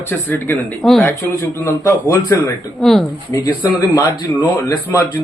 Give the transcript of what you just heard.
Purchase rate కి actual చెబుతుందంతా wholesale rate. మీకు ఇస్తున్నది మార్జిన్ లో లెస్ మార్జిన్.